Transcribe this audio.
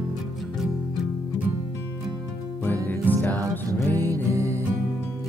When it stops raining.